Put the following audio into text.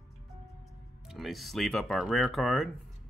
Let me sleeve up our rare card.